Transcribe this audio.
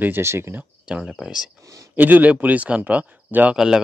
Loi jaise koina janabole pai ase. Etu le police khan pra ja kali laga.